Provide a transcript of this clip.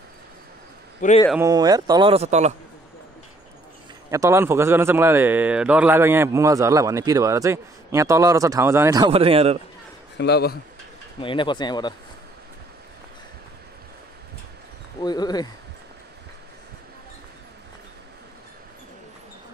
पुरै म यार तल रहेछ, तल। यहाँ तल पनि फोकस गर्नु चाहिँ मलाई डर लाग्यो, यहाँ मोबाइल झर्ला भन्ने पिर भएर चाहिँ यहाँ तल रहेछ ठाउँ, जाने ठाउँ पऱ्यो यहाँ। ल अब म हिँड्नै पर्छ यहाँबाट। ओइ ओइ।